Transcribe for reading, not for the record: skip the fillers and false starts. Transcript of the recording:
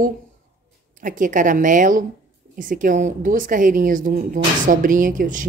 Aqui é caramelo. Esse aqui é duas carreirinhas de uma sobrinha que eu tinha.